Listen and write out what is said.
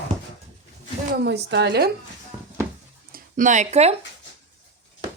Дивимось далі. Nike.